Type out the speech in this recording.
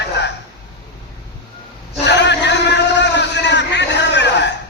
आहे. सर्व जग मिळवलं तर मीठ ह्याला वेगळा आहे.